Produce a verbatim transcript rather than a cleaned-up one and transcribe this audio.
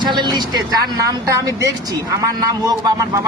সালের লিস্টে যার নামটা আমি দেখছি, আমার নাম হোক বা আমার বাবা।